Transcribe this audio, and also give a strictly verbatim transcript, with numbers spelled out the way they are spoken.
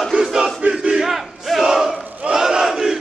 Στο σπίτι, στο.